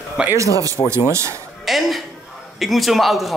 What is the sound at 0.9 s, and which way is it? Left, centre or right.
Speech, right.